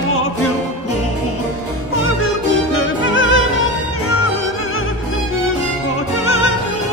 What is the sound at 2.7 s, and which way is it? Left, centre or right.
Music, left.